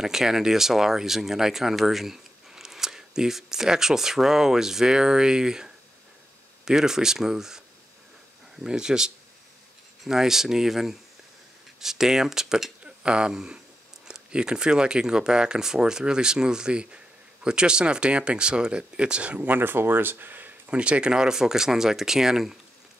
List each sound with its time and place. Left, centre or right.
0.0 s speech: centre
8.6 s speech: centre
12.8 s speech: centre
19.4 s speech: right
20.6 s speech: right; by 22.6 s centre